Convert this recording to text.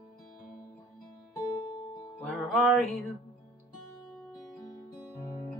Where are you?